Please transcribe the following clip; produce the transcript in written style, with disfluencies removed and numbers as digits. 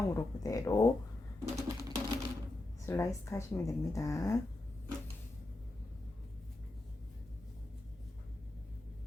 그대로 슬라이스 하시면 됩니다.